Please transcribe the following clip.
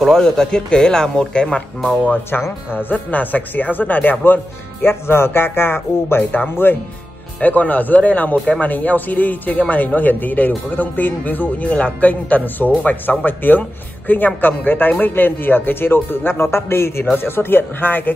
Nó được thiết kế là một cái mặt màu trắng, rất là sạch sẽ, rất là đẹp luôn. SRKK U780. Đấy, còn ở giữa đây là một cái màn hình LCD. Trên cái màn hình nó hiển thị đầy đủ các cái thông tin, ví dụ như là kênh, tần số, vạch sóng, vạch tiếng. Khi anh em cầm cái tay mic lên thì cái chế độ tự ngắt nó tắt đi thì nó sẽ xuất hiện hai cái.